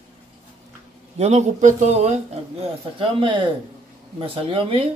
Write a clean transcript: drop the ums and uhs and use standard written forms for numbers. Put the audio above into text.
Yo no ocupé todo, ¿eh? Hasta acá me salió a mí.